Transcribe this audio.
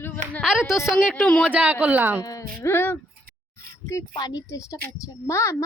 আরে তোর সঙ্গে একটু মজা করলাম। কি পানির টেস্টটা পাচ্ছে মা।